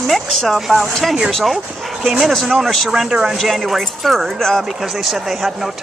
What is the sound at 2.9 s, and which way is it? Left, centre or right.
Speech, centre.